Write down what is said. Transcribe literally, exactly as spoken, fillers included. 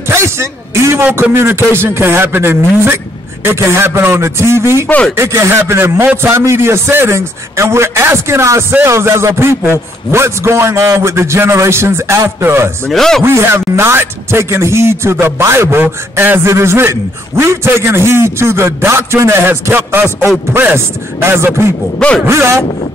Communication. Evil communication can happen in music. It can happen on the T V. Right. It can happen in multimedia settings. And we're asking ourselves as a people, what's going on with the generations after us? Bring it out. We have not taken heed to the Bible as it is written. We've taken heed to the doctrine that has kept us oppressed as a people. Right. We don't.